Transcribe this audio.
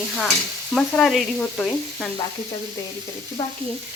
हा मसाला रेडी होतोय आणि बाकीची अजून तयारी करायची बाकी आहे.